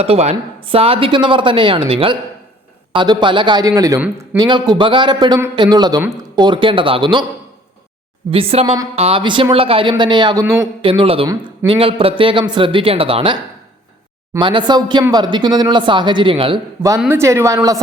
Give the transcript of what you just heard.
നടത്തുവാൻ സാധിക്കുന്നവർ തന്നെയാണ് നിങ്ങൾ. അത് പല കാര്യങ്ങളിലും നിങ്ങൾക്കുപകാരപ്പെടും എന്നുള്ളതും ഓർക്കേണ്ടതാകുന്നു. വിശ്രമം ആവശ്യമുള്ള കാര്യം തന്നെയാകുന്നു എന്നുള്ളതും നിങ്ങൾ പ്രത്യേകം ശ്രദ്ധിക്കേണ്ടതാണ്. മനസൗഖ്യം വർദ്ധിക്കുന്നതിനുള്ള സാഹചര്യങ്ങൾ വന്നു ചേരുവാനുള്ള